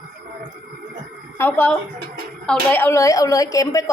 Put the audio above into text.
เอาก็ เอาเลย เอาเลย เอาเลย เก็บไปก่อน